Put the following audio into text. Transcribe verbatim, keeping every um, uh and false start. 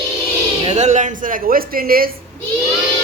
নেদারল্যান্ডসের আগে West Indies.